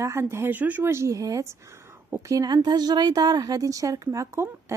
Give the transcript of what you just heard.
عندها جوج واجهات وكاين عندها الجريدة، راه غادي نشارك معكم.